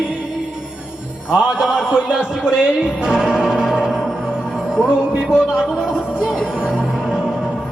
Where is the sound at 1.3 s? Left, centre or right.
Centre.